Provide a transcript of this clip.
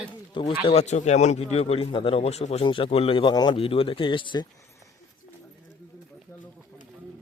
তো বুঝতে পারছো কেমন ভিডিও করি। দাদার অবশ্যই প্রশংসা করলো এবং আমার ভিডিও দেখে এসছে।